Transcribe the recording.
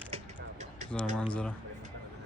Güzel manzara.